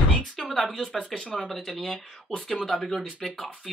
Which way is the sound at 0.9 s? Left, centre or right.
Left.